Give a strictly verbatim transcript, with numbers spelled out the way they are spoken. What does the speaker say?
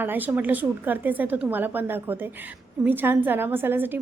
अनायसे म्हटलं शूट करतेच आहे तर तुम्हाला पण दाखवते. मी छान चणा मसाल्यासाठी.